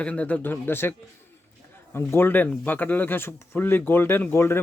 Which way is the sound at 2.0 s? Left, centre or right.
Left.